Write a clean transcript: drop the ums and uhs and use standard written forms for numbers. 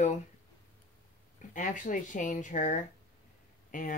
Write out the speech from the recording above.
Actually change her and.